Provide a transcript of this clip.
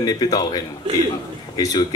Neipe tauhen tin, hichu.